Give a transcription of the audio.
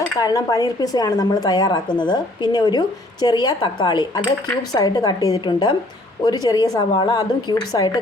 കാരണം പനീർ പിസ്സയാണ് നമ്മൾ തയ്യാറാക്കുന്നത്. പിന്നെ ഒരു ചെറിയ തക്കാളി, അത് ക്യൂബ്സായിട്ട് കട്ട് ചെയ്തിട്ടുണ്ട്. ഒരു ചെറിയ സവാള, അതും ക്യൂബ്സായിട്ട്.